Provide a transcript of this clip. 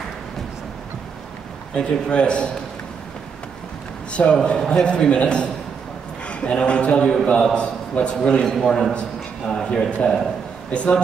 Thank you, Chris. So I have 3 minutes, and I want to tell you about what's really important here at TED. It's not